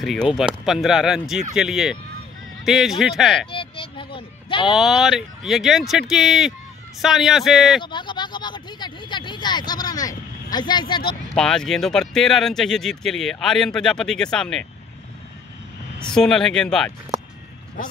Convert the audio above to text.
3 over 15 run जीत के लिए। तेज hit है और ये गेंद छिटकी सानिया से। भागो भागो भागो, ठीक है ठीक है ठीक है, सब रन है। ऐसे ऐसे दो। 5 गेंदों पर 13 रन चाहिए जीत के लिए। आर्यन प्रजापति के सामने सोनल है गेंदबाज।